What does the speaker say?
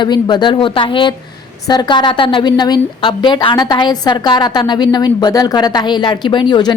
नवीन बदल होत आहेत. सरकार आता नवीन नवीन अपडेट आणत आहे. सरकार आता नवीन नवीन बदल करत आहे लाडकी बहीण योजने.